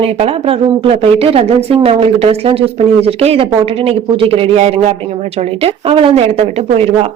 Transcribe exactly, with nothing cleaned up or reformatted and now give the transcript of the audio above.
அப்புறம் ரூம்குள்ள போயிட்டு ரதன் சிங், நான் உங்களுக்கு ட்ரெஸ் எல்லாம் சூஸ் பண்ணி வச்சிருக்கேன், இதை போட்டுட்டு இன்னைக்கு பூஜைக்கு ரெடி ஆயிருங்க அப்படிங்கிற மாதிரி சொல்லிட்டு அவள் அந்த இடத்த விட்டு போயிருவா.